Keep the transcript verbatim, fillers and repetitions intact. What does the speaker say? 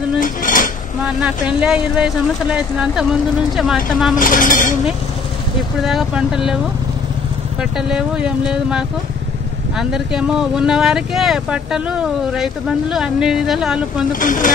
నుంచి మా నా పెళ్ళి ఇరవై సంవత్సరాలు అవుతుంది. అంత ముందు నుంచే మా అత్త మామలు కొన్న భూమి ఇప్పుడు దాకా పంటలు లేవు, పట్టలేవు, ఏం లేదు మాకు. అందరికేమో ఉన్నవారికే పట్టలు, రైతు బంధులు అన్ని విధాలు వాళ్ళు పొందుకుంటారు.